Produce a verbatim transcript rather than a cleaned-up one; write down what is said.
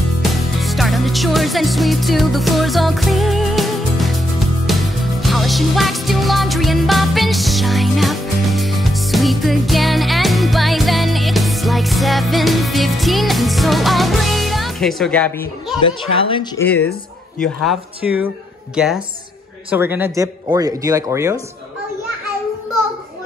Start on the chores and sweep till the floor's all clean. Polish and wax, do laundry and mop and shine up. Sweep again, and by then it's like seven fifteen, and so I'll read up. Okay, so Gabby, the challenge is you have to guess. So we're gonna dip Oreo. Do you like Oreos? Oh yeah, I love